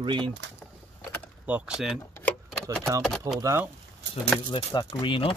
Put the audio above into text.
Green locks in so it can't be pulled out. So you lift that green up.